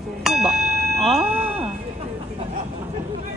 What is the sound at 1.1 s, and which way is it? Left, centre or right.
Clink, centre.